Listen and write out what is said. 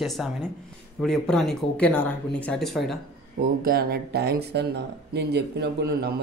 చేస్తామని. ఇప్పుడు చెప్పురా, నీకు ఓకేనారా? ఇప్పుడు నీకు సాటిస్ఫైడా? ఓకే అన్న, thanks అన్న. నేను చెప్పినప్పుడు నువ్వు నమ్మ.